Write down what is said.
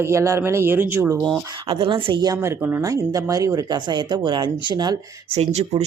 எல்லார் மேலேயும் எரிஞ்சு விழுவோம். அதெல்லாம் செய்யாமல் இருக்கணும்னா இந்த மாதிரி ஒரு கஷாயத்தை ஒரு 5 நாள் செஞ்சு.